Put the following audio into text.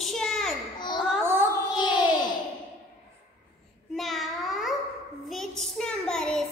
Okay. Now, which number is